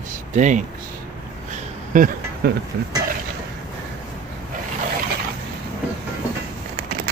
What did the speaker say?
Stinks.